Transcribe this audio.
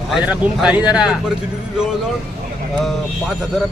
जरा बूम खाली जरा. परिस्थिती जवळजवळ 5,000.